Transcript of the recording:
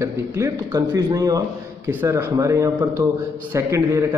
कर दी। क्लियर? तो कंफ्यूज नहीं हो आप कि सर हमारे यहाँ पर तो सेकंड दे रखा।